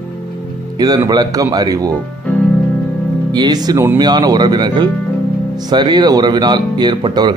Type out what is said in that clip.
இதன் விளக்கம் அறிவோம். இயேசுவின் உண்மையான உறவினர்கள் சரீர உறவினால் ஏற்பட்டவர்கள்.